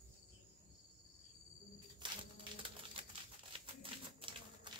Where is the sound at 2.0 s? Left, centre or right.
Right.